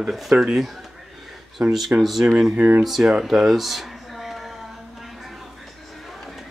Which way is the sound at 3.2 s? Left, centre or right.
Centre.